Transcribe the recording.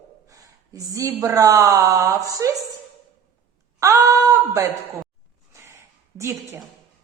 Зібравшись, абетку. Дітки,